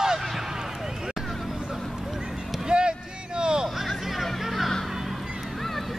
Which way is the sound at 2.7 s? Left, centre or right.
Right.